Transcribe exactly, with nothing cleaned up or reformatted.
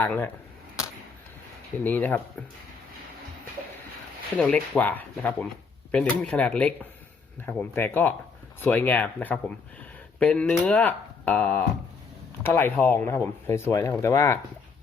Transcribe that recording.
างนะ เหรียญนี้นะครับ ก็ยังเล็กกว่านะครับ ผมเป็นเหรียญที่มีขนาดเล็กนะครับ ผมแต่ก็สวยงามนะครับ ผม เป็นเนื้อเอ่อ กระไหลทองนะครับ ผมสวยๆนะครับผมแต่ว่า